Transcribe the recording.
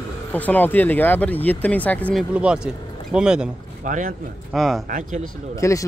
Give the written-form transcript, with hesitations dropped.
96 50. Va bir 7000 8000 puli borchi. Bo'lmaydimi? Variantmi? Ha. Ha, kelishilaveradi. Kelishib.